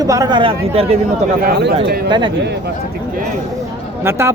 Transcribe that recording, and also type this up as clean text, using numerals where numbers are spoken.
12টা আর কি, 1.5 কেজির মতো কাছাকাছি যায়, তাই নাকি? না।